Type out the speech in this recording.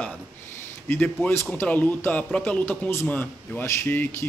E depois contra a luta, a própria luta com o Usman. Eu achei que